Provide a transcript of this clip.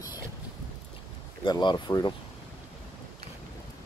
Got a lot of freedom.